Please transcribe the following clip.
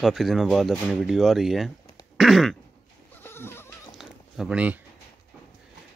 काफ़ी दिनों बाद अपनी वीडियो आ रही है। अपनी।